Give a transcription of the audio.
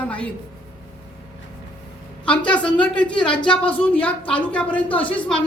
नाहीत. आमच्या संघटनेची राज्यापासून या तालुक्यापर्यंत अशीच मागणी.